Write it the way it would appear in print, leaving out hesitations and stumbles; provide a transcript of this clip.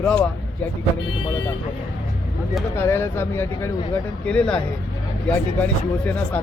पुरावा या ठिकाणी मी तुम्हाला दाखवत आहे. आणि या कार्यालयाचं आम्ही या ठिकाणी उद्घाटन केलेलं आहे. या ठिकाणी शिवसेना.